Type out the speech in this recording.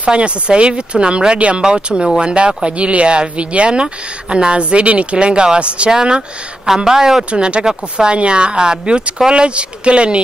Fanya sasa hivi tuna mradi ambao tumeuandaa kwa ajili ya vijana na zaidi nikilenga wasichana, ambayo tunataka kufanya Beauty College. Kile ni